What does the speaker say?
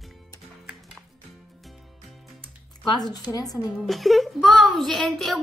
Quase diferença nenhuma. Bom, gente, eu